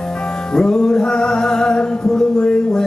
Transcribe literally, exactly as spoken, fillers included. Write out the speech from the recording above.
Rode hard and put away.